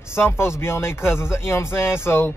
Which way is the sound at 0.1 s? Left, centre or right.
Left.